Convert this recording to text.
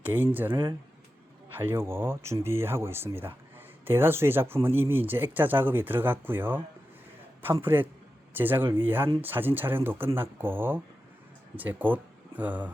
개인전을 하려고 준비하고 있습니다. 대다수의 작품은 이미 이제 액자 작업에 들어갔고요. 팜프렛 제작을 위한 사진 촬영도 끝났고 이제 곧